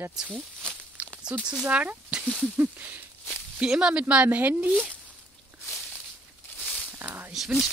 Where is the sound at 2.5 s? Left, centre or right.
Right.